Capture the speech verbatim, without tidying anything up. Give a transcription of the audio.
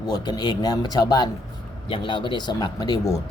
โหวตกันเองนะชาวบ้านอย่างเราไม่ได้สมัครไม่ได้โหวต